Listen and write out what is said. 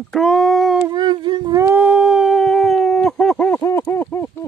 Amazing, bro.